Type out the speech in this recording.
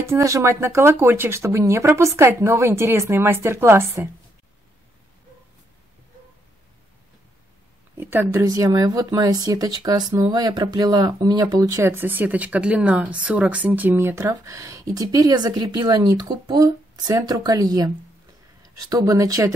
Нажимать на колокольчик, чтобы не пропускать новые интересные мастер-классы. Итак, друзья мои, вот моя сеточка основа. Я проплела, у меня получается сеточка длина 40 сантиметров. И теперь я закрепила нитку по центру колье. Чтобы начать